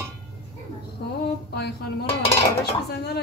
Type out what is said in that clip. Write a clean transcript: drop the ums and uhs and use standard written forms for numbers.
خب، آقای خانم رو حالا برش بزنه.